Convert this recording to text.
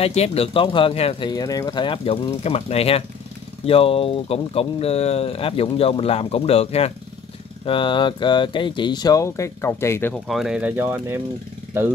Chép được tốt hơn ha, thì anh em có thể áp dụng cái mạch này ha, vô cũng áp dụng vô mình làm cũng được ha. Cái chỉ số cái cầu chì tự phục hồi này là do anh em tự.